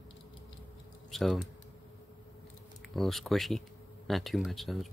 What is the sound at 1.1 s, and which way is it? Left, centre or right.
Speech, centre.